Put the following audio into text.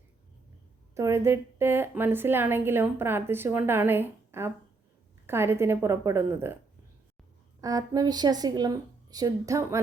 തൊഴുതിട്ട് മനസ്സിലാണെങ്കിലും പ്രാർത്ഥിച്ചുകൊണ്ടാണ് ആ കാര്യത്തിന് പുറപ്പെടുന്നത്. ആത്മവിശ്വാസികളും ശുദ്ധ.